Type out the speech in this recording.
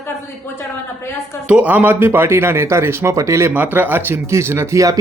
સરકાર સુધી પહોંચાડવાના પ્રયાસ કરશું. તો આમ આદમી પાર્ટીના નેતા રેશમા પટેલે માત્ર આ ચીમકી જ નથી આપી.